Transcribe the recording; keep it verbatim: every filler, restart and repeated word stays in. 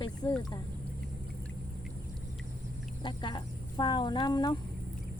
ไปซื้อจ้ะ แล้วก็ฟ้าวนำเนาะ